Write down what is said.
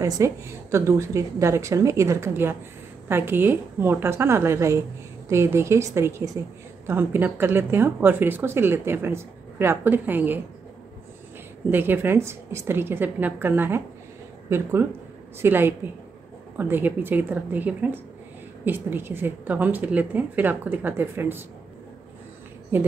ऐसे, तो दूसरी डायरेक्शन में इधर कर लिया ताकि ये मोटा सा ना लग रहे। तो ये देखिए इस तरीके से। तो हम पिनअप कर लेते हैं और फिर इसको सिल लेते हैं फ्रेंड्स, फिर आपको दिखाएंगे। देखिए फ्रेंड्स इस तरीके से पिनअप करना है बिल्कुल सिलाई पे। और देखिए पीछे की तरफ देखिए फ्रेंड्स इस तरीके से। तो हम सिल लेते हैं, फिर आपको दिखाते हैं फ्रेंड्स। ये।